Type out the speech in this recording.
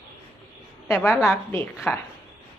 แต่ว่ารักเด็กค่ะ